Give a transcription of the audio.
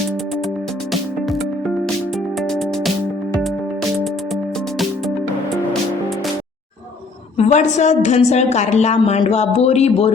Vadsad, Dhansal, Karla, Mandwa, Bori,